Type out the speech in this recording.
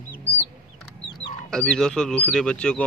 अभी दोस्तों दूसरे बच्चे को।